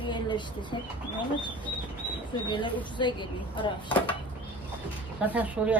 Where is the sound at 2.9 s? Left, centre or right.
Centre.